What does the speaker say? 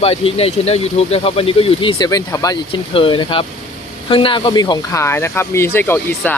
บายทิ้งในช่อง YouTube นะครับ วันนี้ก็อยู่ที่เซเว่นแถวบ้านอีกเช่นเคยนะครับ ข้างหน้าก็มีของขายนะครับ มีไส้กรอกอีส